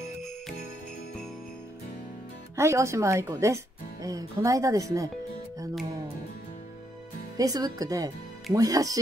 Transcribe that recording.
はい、大島愛子です。この間ですね、Facebook でもやし